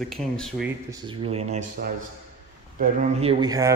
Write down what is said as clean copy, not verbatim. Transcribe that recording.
The king suite. This is really a nice size bedroom. Here we have